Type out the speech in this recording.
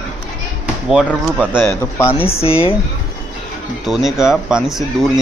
Waterproof आता है, तो पानी से धोने का, पानी से दूर।